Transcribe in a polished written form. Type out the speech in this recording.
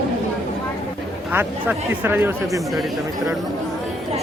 आजचा तिसरा दिवस आहे भीमथडीचा मित्रांनो.